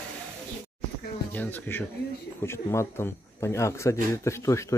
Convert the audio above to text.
Яночка еще хочет mutton. А, кстати, это что